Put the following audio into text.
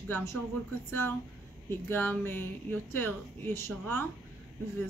גם שרוול קצר, היא גם יותר ישרה.